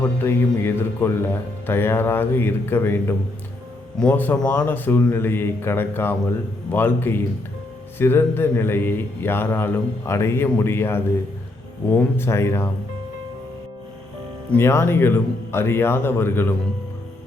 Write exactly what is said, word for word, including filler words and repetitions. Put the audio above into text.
எல்லாவற்றையும் எதிர்கொள்ள தயாராக இருக்க வேண்டும். மோசமான சூழ்நிலையை கடக்காமல் வாழ்க்கையில் சிறந்த நிலையை யாராலும் அடைய முடியாது. ஓம் சாய்ராம். ஞானிகளும் அறியாதவர்களும்.